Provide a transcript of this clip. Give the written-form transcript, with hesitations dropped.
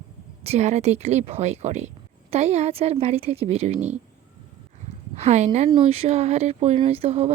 চেহারা দেখলেই ভয় করে, তাই আজ আর বাড়ি থেকে বেরোয়নি। হায়নার নৈশ আহারের পরিণত হওয়া।